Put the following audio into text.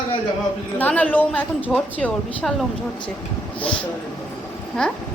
না না, লোম এখন ঝরছে ওর, বিশাল লোম ঝরছে। হ্যাঁ।